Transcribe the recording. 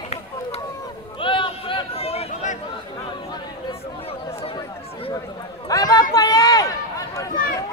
Hai, bă, pe ei!